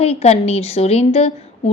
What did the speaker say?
கண்ணீர் சொரிந்து.